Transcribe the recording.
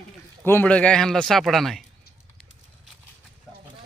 कोंबडं काय ह्यांना सापडा नाही.